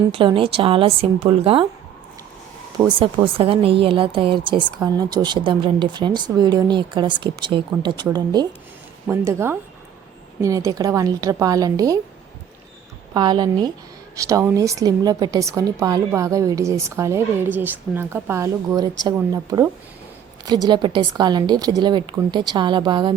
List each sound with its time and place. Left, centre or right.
0.1 s speech: right
3.0 s a woman's voice: right
13.1 s a woman's voice: centre